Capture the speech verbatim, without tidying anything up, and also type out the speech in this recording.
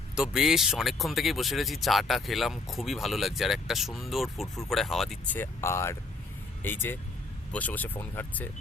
তো বেশ অনেকক্ষণ থেকেই বসে রয়েছি, চাটা খেলাম, খুবই ভালো লাগছে। আর একটা সুন্দর ফুরফুর করে হাওয়া দিচ্ছে। আর এই যে বসে বসে ফোন ঘাঁটছে।